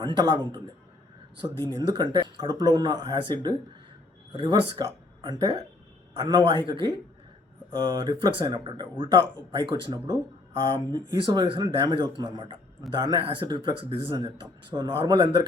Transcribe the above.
మంటలాగా ఉంటుంది. సో దీన్ని ఎందుకంటే కడుపులో ఉన్న యాసిడ్ రివర్స్గా అంటే అన్నవాహికకి రిఫ్లెక్స్ అయినప్పుడు, అంటే ఉల్టా పైకి వచ్చినప్పుడు ఆ ఈసోఫేగస్ అనేది డ్యామేజ్ అవుతుంది అనమాట. దాన్నే acid reflux disease అని చెప్తాం. సో నార్మల్ అందరికీ.